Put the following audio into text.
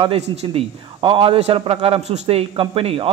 ఆదేశించింది. ఆ ఆదేశాల ప్రకారం చూస్తే కంపెనీ.